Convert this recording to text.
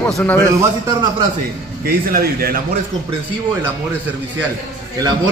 Una vez. Pero les voy a citar una frase que dice en la Biblia: el amor es comprensivo, el amor es servicial, el amor